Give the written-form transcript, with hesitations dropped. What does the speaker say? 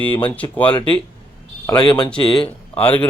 మంచి క్వాలిటీ, అలాగే మంచి ఆరోగ్యం.